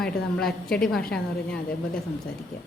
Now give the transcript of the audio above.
നമ്മൾ അച്ചടി ഭാഷ എന്ന് പറഞ്ഞാൽ അതേപോലെ സംസാരിക്കുക.